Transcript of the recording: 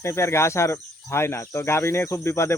Napier ঘাস আর হয় না। তো গাভী নিয়ে খুব বিপদে।